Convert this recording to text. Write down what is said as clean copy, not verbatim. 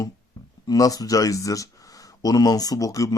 Nasıl caizdir. Onu mansup okuyup.